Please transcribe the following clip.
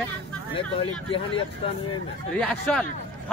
नहीं कहली केहन एक्शन है? रिएक्शन।